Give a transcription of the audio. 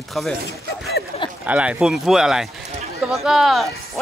Travers. อะไรพูดอะไร ก็